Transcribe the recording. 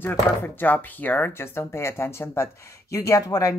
Do a perfect job here, just don't pay attention, but you get what I